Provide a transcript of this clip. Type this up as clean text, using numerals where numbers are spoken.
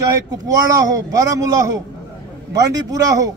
चाहे कुपवाड़ा हो, बारामूला हो, बांडीपुरा हो।